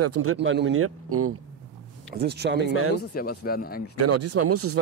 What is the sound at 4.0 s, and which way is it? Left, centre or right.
Speech, right.